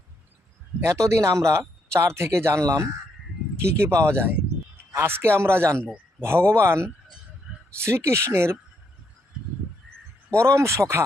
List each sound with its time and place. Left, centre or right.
0.8 s speech: right
10.3 s speech: right